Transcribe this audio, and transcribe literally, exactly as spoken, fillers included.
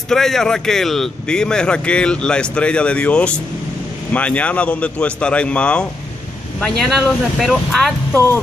Estrella Raquel, dime Raquel, la estrella de Dios, mañana dónde tú estarás en Mao. Mañana los espero a todos.